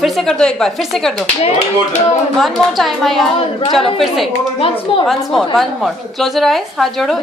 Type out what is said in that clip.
फिर से कर दो एक बार, फिर से कर दो। One more time Ayaan. चलो फिर से। Once more. Once more, one more. Close your eyes, हाथ जोड़ो।